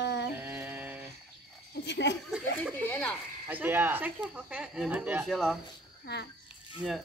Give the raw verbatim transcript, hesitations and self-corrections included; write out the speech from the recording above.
Hai tia. Nhìn nó xe là. Hả?